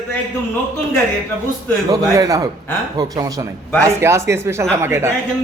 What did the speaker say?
একদম নতুন গাড়ি, এটা বুঝতে হবে। নতুন গাড়ি না হোক, হ্যাঁ? হোক, সমস্যা নাই। ভাই, আজকে স্পেশাল ধামাকা এটা। দেখেন।